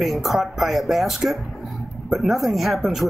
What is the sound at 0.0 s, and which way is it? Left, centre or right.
Speech, centre.